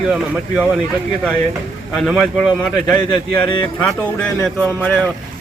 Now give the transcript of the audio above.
મચ્છીઓ આવવાની શક્યતા છે. આ નમાઝ પઢવા માટે જાય છે ત્યારે એક છાંટો ઉડે ને તો અમારે.